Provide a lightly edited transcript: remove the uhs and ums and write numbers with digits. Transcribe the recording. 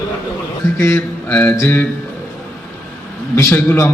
থেকে যে বিষয়গুলো।